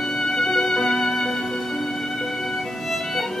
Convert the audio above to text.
(no speech)